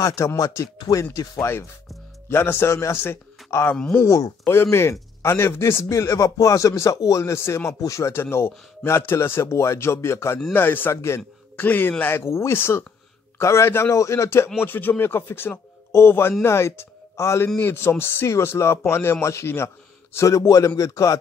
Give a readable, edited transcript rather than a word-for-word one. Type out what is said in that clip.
Automatic 25. You understand what I say? Or more. What you mean? And if this bill ever pass, Mr. Holness say, man push right now, me I tell her say, boy, Jamaica nice again. Clean like whistle. Because right now, it don't take much for Jamaica fixing. You know? Overnight, all it needs some serious law upon their machine here. So the boy them get caught.